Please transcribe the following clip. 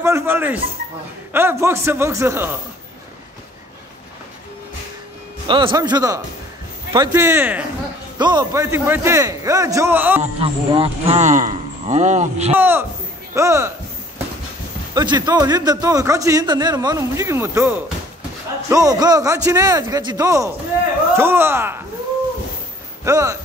빨리, 빨리. 아, 복서, 복서. 30초다. 파이팅! 또, 파이팅, 파이팅! 좋아. 그렇지, 또, 연다, 또, 같이 연다 내는 많은 움직이면 더. 또, 같이 내야지, 같이 또. 좋아.